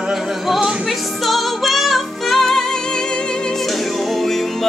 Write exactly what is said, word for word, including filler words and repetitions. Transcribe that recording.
And hope each soul will find. Sa'yo'y.